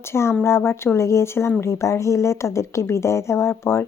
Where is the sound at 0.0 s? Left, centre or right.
Left.